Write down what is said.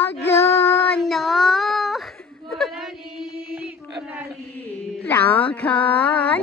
राख।